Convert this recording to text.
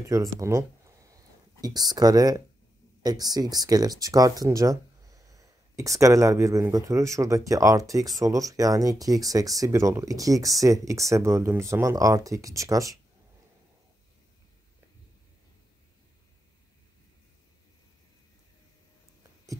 Bunu x kare eksi x gelir. Çıkartınca x kareler birbirini götürür. Şuradaki artı x olur. Yani 2x eksi 1 olur. 2x'i x'e böldüğümüz zaman artı 2 çıkar.